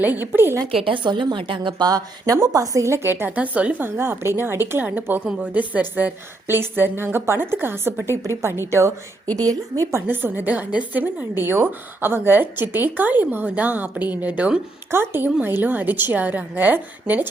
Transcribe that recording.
இப்படி எல்லாம் கேட்டால் சொல்ல மாட்டாங்கப்பா, நம்ம பாசையில் கேட்டால் தான் சொல்லுவாங்க அப்படின்னு அடிக்கலான்னு போகும்போது, sir sir please sir, நாங்கள் பணத்துக்கு ஆசைப்பட்டு இப்படி பண்ணிட்டோம், இது எல்லாமே பண்ண சொன்னது அந்த சிவனாண்டியும் அவங்க சித்தி காளியம்மாவும் தான் அப்படின்னதும் கார்த்தியும் மயிலும் அதிர்ச்சி ஆகுறாங்க. நினைச்ச.